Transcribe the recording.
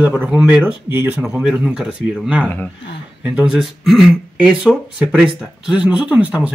Para los bomberos y ellos en los bomberos nunca recibieron nada. Entonces, eso se presta. Entonces, nosotros no estamos